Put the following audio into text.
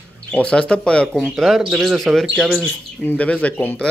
O sea, hasta para comprar debes de saber qué aves debes de comprar.